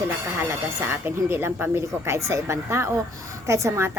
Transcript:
Sila kahalaga sa akin. Hindi lang pamilya ko, kahit sa ibang tao, kahit sa mga